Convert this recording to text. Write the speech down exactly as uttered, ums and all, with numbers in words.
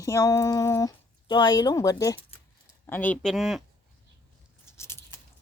เหี่ยวจอยลงเบิดเด้ อันนี้เป็น